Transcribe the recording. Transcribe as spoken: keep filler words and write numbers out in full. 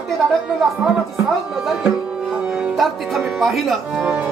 अडकलेलं असताना माझी सहज नजर गेली, तर तिथं मी पाहिलं.